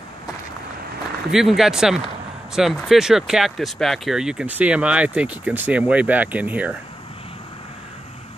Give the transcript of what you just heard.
We've even got some fishhook cactus back here. You can see them. I think you can see them way back in here.